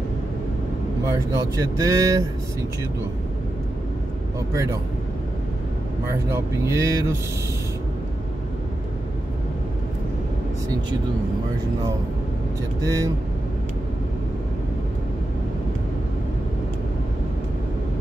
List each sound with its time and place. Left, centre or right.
1.0 s speech: centre
6.3 s speech: centre
12.8 s speech: centre